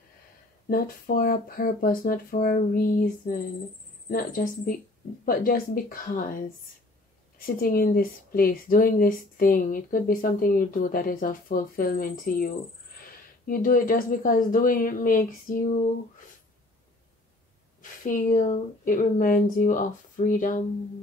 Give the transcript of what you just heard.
Not for a purpose, not for a reason, but just because. Sitting in this place, doing this thing, it could be something you do that is of fulfillment to you. You do it just because doing it makes you feel, it reminds you of freedom.